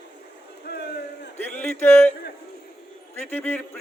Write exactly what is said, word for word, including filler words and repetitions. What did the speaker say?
দিল্লিতে পৃথিবীর।